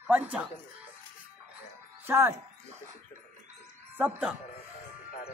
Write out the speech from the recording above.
पञ्च, षट्, सप्त।